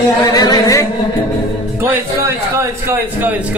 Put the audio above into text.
Ready, ready? Coins, coins, coins, coins, coins.